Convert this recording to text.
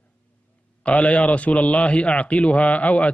قال: يا رسول الله، أعقلها أو